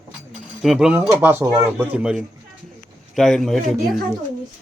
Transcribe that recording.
તમે ભ્રમણ શું કા પાછો વાળો બત્તી મારીને ટાયરમાં હેઠે ગીરી ગયો.